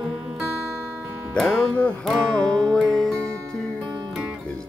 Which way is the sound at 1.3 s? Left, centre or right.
Centre.